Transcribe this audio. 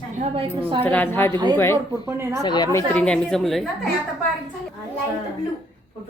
तर आज हळदी कुंकू आहे, सगळ्या मैत्रिणी आम्ही जमलोय.